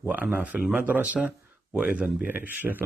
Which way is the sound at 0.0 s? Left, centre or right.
Centre.